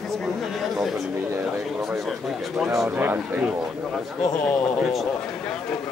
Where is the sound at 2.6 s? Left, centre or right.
Right.